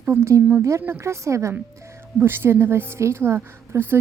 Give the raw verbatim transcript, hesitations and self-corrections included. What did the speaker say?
Був неймовірно красивим. Бурштинове світло.